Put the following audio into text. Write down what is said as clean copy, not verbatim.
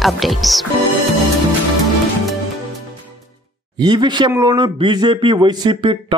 Updates. ఈ విషయంలోనూ BJP YCP.